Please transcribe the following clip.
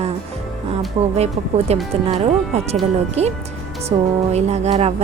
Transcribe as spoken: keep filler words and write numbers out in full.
పువ్వు వేప పువ్వు తెంపుతున్నారు పచ్చడిలోకి. సో ఇలాగా రవ్వ.